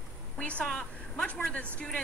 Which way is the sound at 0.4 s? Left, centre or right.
Left.